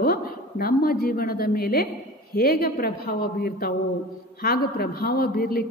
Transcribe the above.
ನಮ್ಮ ಜೀವನದ ಮೇಲೆ ಹೇಗೆ ಪ್ರಭಾವ ಬೀರ್ತಾವೋ, ಹಾಗೆ ಪ್ರಭಾವ ಬೀರ್ಲಿಕ್ಕೆ.